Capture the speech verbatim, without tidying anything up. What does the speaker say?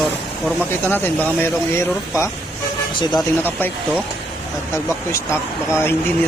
Or makita natin baka mayroong error pa kasi dating naka-pipe to at nag back to stock, baka hindi nila.